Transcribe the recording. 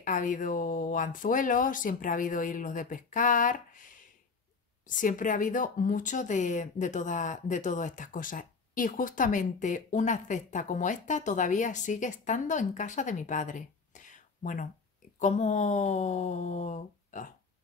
Ha habido anzuelos, siempre ha habido hilos de pescar, siempre ha habido mucho de todas estas cosas. Y justamente una cesta como esta todavía sigue estando en casa de mi padre. Bueno, ¿cómo? Ah.